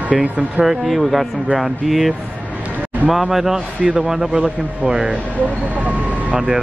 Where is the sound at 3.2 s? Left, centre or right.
Centre.